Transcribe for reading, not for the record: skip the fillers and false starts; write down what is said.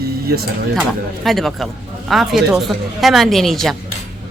Ye sen o Tamam. Hadi bakalım. Afiyet olsun. Hemen deneyeceğim.